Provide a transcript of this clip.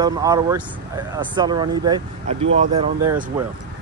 Autoworks, a seller on eBay. I do all that on there as well.